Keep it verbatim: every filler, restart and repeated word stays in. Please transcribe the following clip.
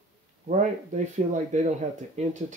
Right? They feel like they don't have to entertain.